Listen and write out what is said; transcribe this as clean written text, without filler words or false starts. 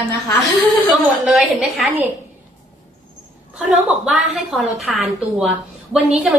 นะคะ ก็หมดเลยเห็นไหมคะนี่ พอน้องบอกว่าให้พอเราทานตัว วันนี้กำลัง